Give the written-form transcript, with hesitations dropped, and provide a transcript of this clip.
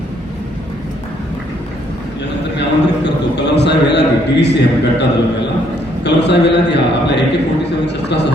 यानंतर मी आमंत्रित करतो कलमसाहेब वेलादी, DVCM गट्टा दलम याला. कलमसाहेब वेलादी हा आपल्या AK-47 शस्त्रासह.